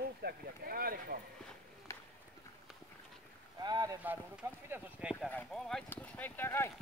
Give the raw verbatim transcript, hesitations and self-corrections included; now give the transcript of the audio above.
Hufschlag wieder, gerade kommen. Gerade, Malu, du kommst wieder so schräg da rein. Warum reitest du so schräg da rein?